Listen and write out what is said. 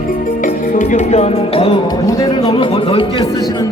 송경전. 아유, 무대를 너무 넓게 쓰시는.